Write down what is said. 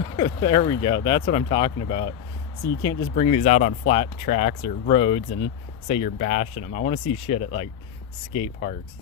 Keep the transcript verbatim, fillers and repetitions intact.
There we go. That's what I'm talking about. So you can't just bring these out on flat tracks or roads and say you're bashing them. I wanna see shit at like skate parks.